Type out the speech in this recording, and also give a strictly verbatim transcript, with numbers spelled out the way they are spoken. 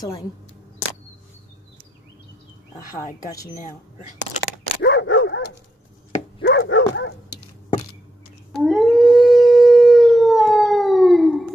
Aha, I got you now.